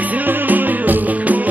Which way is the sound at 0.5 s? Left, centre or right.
Right.